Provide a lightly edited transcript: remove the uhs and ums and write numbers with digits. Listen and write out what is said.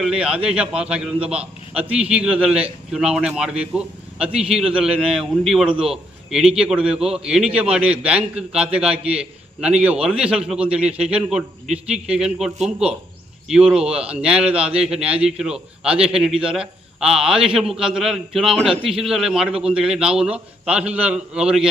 ಅಲ್ಲಿ ಆದೇಶ ಪಾಸಾಗಿರೋದ್ರಿಂದ ಅತಿ ಶೀಘ್ರದಲ್ಲೇ ಚುನಾವಣೆ ಮಾಡಬೇಕು. ಅತಿ ಶೀಘ್ರದಲ್ಲೇ ಹುಂಡಿ ಒಡೆದು ಎಣಿಕೆ ಕೊಡಬೇಕು. ಎಣಿಕೆ ಮಾಡಿ ಬ್ಯಾಂಕ್ ಖಾತೆಗೆ ಹಾಕಿ ನನಗೆ ವರದಿ ಸಲ್ಲಿಸಬೇಕು ಅಂತೇಳಿ Session Court, District Session Court, Tumakuru ಇವರು ನ್ಯಾಯಾಲಯದ ಆದೇಶ, ನ್ಯಾಯಾಧೀಶರು ಆದೇಶ ನೀಡಿದ್ದಾರೆ. ಆ ಆದೇಶದ ಮುಖಾಂತರ ಚುನಾವಣೆ ಅತಿ ಶೀಘ್ರದಲ್ಲೇ ಮಾಡಬೇಕು ಅಂತ ಹೇಳಿ ನಾವು ತಹಸೀಲ್ದಾರ್ ಅವರಿಗೆ.